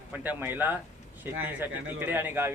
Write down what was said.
पण त्या महिला शेतीसाठी तिकडे आणि गावी.